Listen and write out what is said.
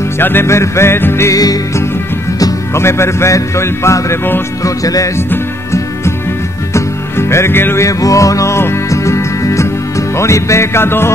Siate perfetti come è perfetto il Padre vostro celeste, perché Lui è buono con i peccatori.